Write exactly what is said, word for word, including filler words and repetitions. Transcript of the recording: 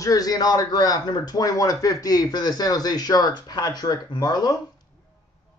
Jersey and autograph, number twenty-one of fifty for the San Jose Sharks, Patrick Marleau.